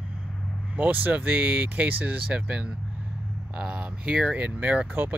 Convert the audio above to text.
Most of the cases have been here in Maricopa